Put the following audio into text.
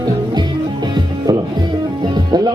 Hello.